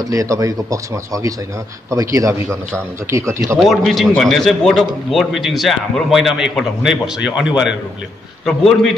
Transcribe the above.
ले तपाईँको पक्षमा छ कि छैन, तपाईँ के दाबी गर्न चाहनुहुन्छ, के कति? बोर्ड मिटिङ भन्ने चाहिँ बोर्ड मिटिङ चाहिँ हाम्रो महिनामा एकपल्ट हुनैपर्छ, यो अनिवार्य रूपले। र बोर्ड मिटिङ।